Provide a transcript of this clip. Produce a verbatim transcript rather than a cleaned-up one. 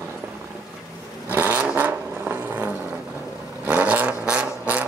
(no speech)